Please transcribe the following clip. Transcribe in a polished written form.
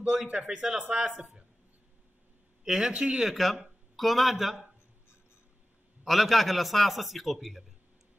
بەو interface ە 0%. ئێهەم چی یەکەم؟ Command ە. ئەڵێم کاکە 100% سیقە پێی هەبێ.